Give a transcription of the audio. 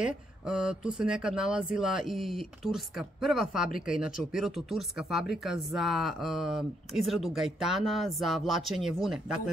Tu se nekad nalazila i turska prva fabrika, inače u Pirotu, turska fabrika za izradu gajtana za vlačenje vune. Dakle,